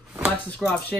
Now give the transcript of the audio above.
Like, subscribe, share.